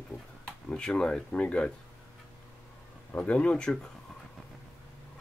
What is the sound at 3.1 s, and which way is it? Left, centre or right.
Speech, left.